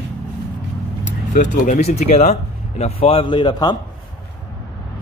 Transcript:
First of all, we're going to mix them together in a 5-litre pump.